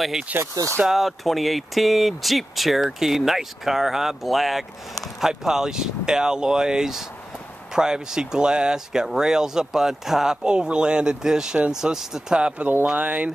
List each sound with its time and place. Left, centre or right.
0.3 s speech: right
0.8 s speech: centre
12.6 s speech: right